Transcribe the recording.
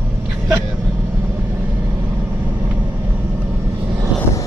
(no speech)